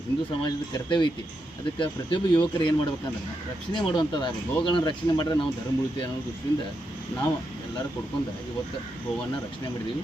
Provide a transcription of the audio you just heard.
ಹಿಂದೂ ಸಮಾಜದ ಕರ್ತವ್ಯ ಐತಿ. ಅದಕ್ಕೆ ಪ್ರತಿಯೊಬ್ಬ ಯುವಕರು ಏನು ಮಾಡ್ಬೇಕಂದ್ರೆ ರಕ್ಷಣೆ ಮಾಡುವಂಥದ್ದು ಆಗ್ಬೇಕು. ಗೋಗಳನ್ನ ರಕ್ಷಣೆ ಮಾಡಿದ್ರೆ ನಾವು ಧರ್ಮ ಉಳಿತೀವಿ ಅನ್ನೋ ದೃಷ್ಟಿಯಿಂದ ನಾವು ಎಲ್ಲರೂ ಕೊಡ್ಕೊಂಡು ಇವತ್ತು ಗೋವನ್ನು ರಕ್ಷಣೆ ಮಾಡಿದೀವಿ.